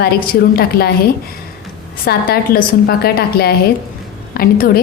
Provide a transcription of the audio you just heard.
बारीक चिरून टाकला आहे. 7-8 लसूण पाकळ्या टाकल्या आहेत आणि थोडे.